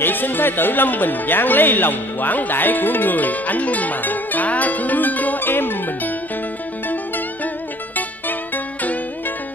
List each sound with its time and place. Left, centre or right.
0.0 s speech: left